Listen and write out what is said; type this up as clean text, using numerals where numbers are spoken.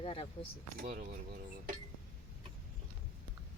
घरापाशी. बरोबर बरोबर.